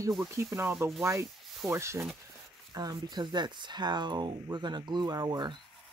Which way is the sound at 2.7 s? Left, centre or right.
Right.